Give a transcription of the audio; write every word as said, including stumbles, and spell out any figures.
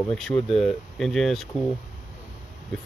Make sure the engine is cool.